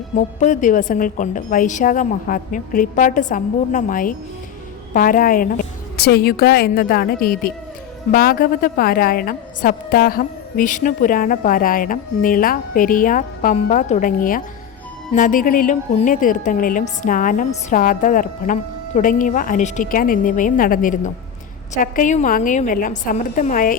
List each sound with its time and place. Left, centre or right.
0.2 s a woman's voice: left